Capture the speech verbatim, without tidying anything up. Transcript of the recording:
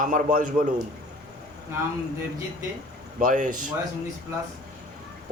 আমার বয়স বলুন। নাম দেবজিৎ দে। বয়স? বয়স উনিশ প্লাস।